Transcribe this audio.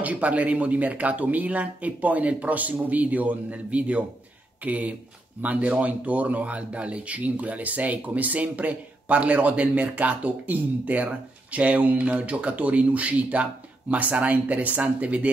Oggi parleremo di mercato Milan e poi nel prossimo video, nel video che manderò intorno dalle 5 alle 6 come sempre, parlerò del mercato Inter. C'è un giocatore in uscita, ma sarà interessante vedere.